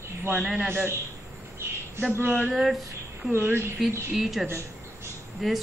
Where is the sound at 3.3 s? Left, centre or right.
Right.